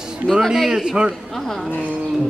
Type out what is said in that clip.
स्मरणीय क्षण।